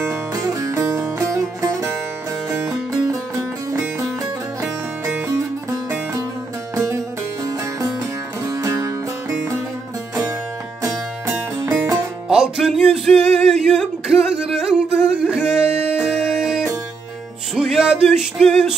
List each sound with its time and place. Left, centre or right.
0.3 s music: right
6.7 s music: right
8.5 s music: right
10.8 s music: right
12.3 s music: centre